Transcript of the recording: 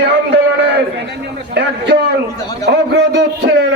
আন্দোলনের একজন অগ্রদূত ছিলেন।